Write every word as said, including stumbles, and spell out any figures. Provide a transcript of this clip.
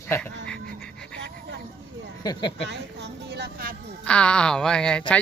แจ็คเคลื่อนที่อะขายของดีราคาถูก อ้าวว่าไงใช้